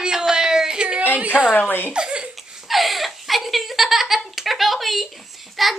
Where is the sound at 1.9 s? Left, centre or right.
Centre.